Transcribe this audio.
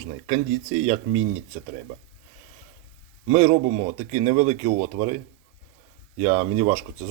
Кондиції, як мені це треба. Ми робимо такі невеликі отвори. Мені важко це.